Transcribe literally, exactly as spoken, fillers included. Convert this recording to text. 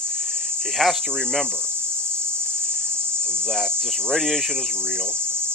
He has to remember that this radiation is real.